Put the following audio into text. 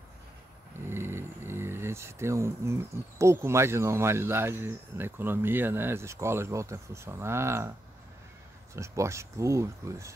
E a gente tem um pouco mais de normalidade na economia, né? As escolas voltam a funcionar, transportes públicos.